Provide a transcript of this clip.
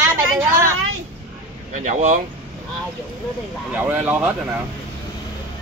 Mày đừng lo. Ra nhậu không? À, dụ nó đi lại. Nhậu đây lo hết rồi nè.